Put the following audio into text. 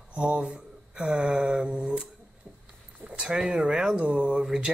Of turning around or rejecting.